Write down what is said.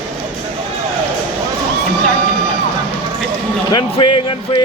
ผลการแข่งขันเพชรบูร เงินฟรีเงินฟรี